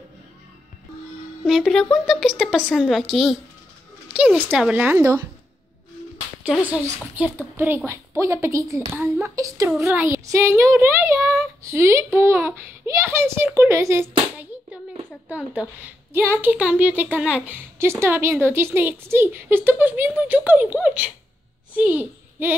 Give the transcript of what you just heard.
Me pregunto qué está pasando aquí. ¿Quién está hablando? Ya los he descubierto, pero igual voy a pedirle al maestro Raya. ¡Señor Raya! Sí, púa. Viaja en círculo es este gallito mensa tonto. Ya que cambió de canal. Yo estaba viendo Disney XD. Estamos viendo Yo-kai Watch. Sí.